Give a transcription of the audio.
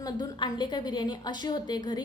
मधून आणले का बिर्याणी अशी होते घरी.